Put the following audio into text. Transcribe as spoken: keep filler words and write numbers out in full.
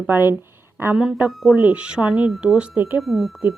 পারেন। এমনটা করলে শনির দোষ থেকে মুক্তি।